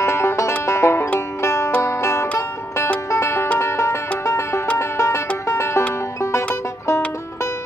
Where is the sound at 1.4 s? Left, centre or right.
Left.